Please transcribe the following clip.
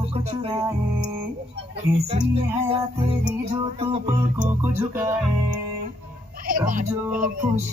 को चुराए, कैसी है हया तेरी जो तू पलकों को झुकाए, अब जो।